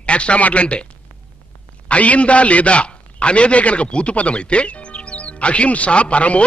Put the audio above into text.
Extra మాటలంటే. అయ్యిందా లేదా అనేదే కనుక భూతుపదమైతే అహింస పరమో.